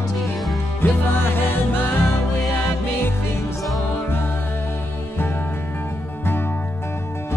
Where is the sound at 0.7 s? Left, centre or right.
Left.